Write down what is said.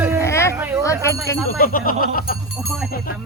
เอ๊ะโอ้ยเก่งเก่ง